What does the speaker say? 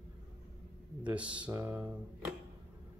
This.